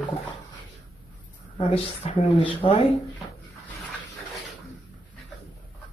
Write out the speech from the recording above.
معلش استحملوني شوي.